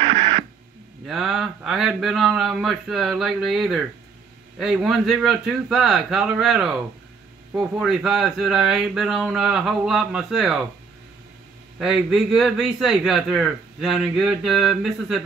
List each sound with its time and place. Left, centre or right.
0.0 s radio: right
1.0 s speech: centre
11.8 s speech: centre